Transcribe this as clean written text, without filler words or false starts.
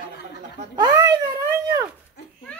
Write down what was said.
¡Ay, me araña!